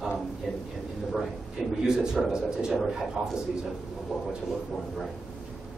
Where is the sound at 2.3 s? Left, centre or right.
Centre.